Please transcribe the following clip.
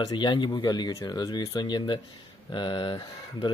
Narsa yangi bo'lganligi uchun O'zbekistonga endi bir.